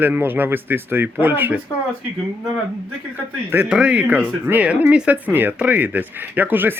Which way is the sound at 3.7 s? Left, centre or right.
Centre.